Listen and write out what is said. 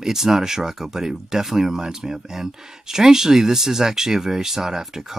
It's not a Scirocco, but it definitely reminds me of. And strangely, this is actually a very sought-after